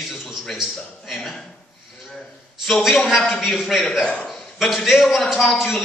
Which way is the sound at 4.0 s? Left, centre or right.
Left.